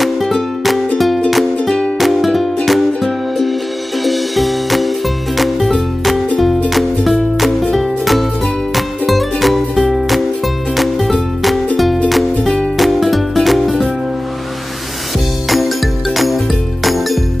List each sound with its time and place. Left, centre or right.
0.0 s music: centre
1.6 s music: centre
2.0 s music: centre
16.8 s music: centre